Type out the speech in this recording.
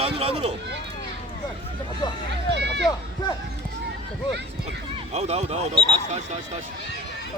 안으로, 안으로. 아웃, 아웃, 아웃, 아웃. 다시, 다시, 다시, 다시.